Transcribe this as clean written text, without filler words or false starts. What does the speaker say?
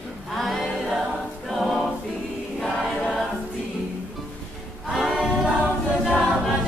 I love coffee, I love tea, I love the Java.